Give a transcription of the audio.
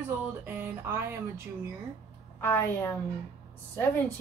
Years old and I am a junior. I am 17.